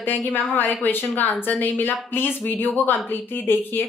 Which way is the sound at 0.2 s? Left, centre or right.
Left.